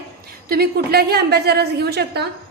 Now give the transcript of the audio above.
तुम्ही कुठल्याही आंब्याचा रस घेऊ शकता.